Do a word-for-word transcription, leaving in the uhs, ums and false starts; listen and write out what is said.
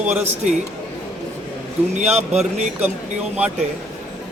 વર્ષથી દુનિયાભરની કંપનીઓ માટે.